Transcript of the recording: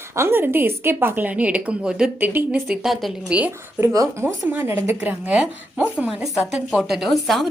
அங்கிருந்து எஸ்கேப் ஆகலான்னு எடுக்கும்போது திடீர்னு சித்தா திரும்பி ரொம்ப மோசமா நடந்துக்கிறாங்க. மோசமான சத்தம் போட்டதும்.